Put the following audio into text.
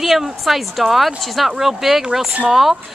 Medium-sized dog. She's not real big, real small.